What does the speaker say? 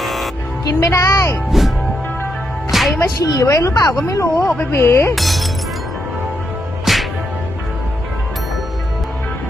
กินไม่ได้ ใครมาฉี่ไว้หรือเปล่าก็ไม่รู้เบบี